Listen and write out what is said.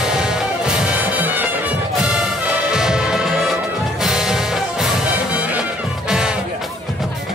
(no speech)